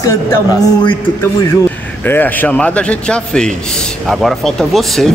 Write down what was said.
Canta muito, tamo junto. É, a chamada a gente já fez. Agora falta você.